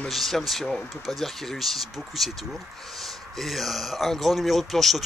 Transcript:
Magicien, parce qu'on ne peut pas dire qu'il réussisse beaucoup ses tours. Et un grand numéro de planche.